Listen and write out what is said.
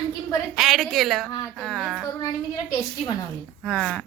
आणखीन परत ॲड केलं. हा, changes करून आणि मी तिला टेस्टी बनवली. हा.